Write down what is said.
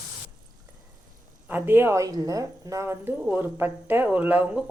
அதே ஆயிலில் நான் வந்து ஒரு பட்டை, ஒரு லவங்கம்.